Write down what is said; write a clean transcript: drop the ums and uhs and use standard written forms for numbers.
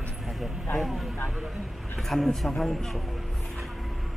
가격대 감성한 쪽.